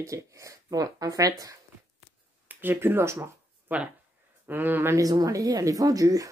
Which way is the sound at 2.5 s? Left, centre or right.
Right.